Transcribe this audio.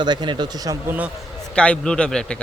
দেখেন, এটা হচ্ছে সম্পূর্ণ স্কাই ব্লু টাইপের একটা।